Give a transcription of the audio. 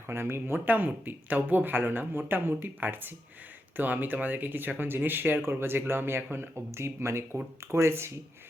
এখন আমি মোটামুটি, তবুও ভালো না, মোটামুটি পারছি। তো আমি তোমাদেরকে কিছু এখন জিনিস শেয়ার করবো যেগুলো আমি এখন অবধি মানে করেছি।